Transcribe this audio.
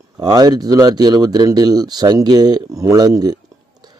1972இல் சங்கே முழங்கு.